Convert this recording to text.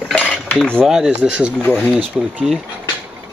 Tem várias dessas bigorninhas por aqui.